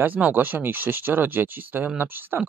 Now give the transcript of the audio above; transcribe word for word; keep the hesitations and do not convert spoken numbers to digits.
Jaś z Małgosią i ich sześcioro dzieci stoją na przystanku.